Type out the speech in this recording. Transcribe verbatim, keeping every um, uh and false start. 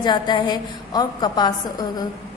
जाता है और कपास।